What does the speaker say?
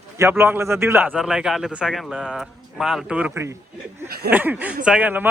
या ब्लॉगला जर 1500 लाईक आले तर सगळ्यांना माल टूर फ्री सगळ्यांना.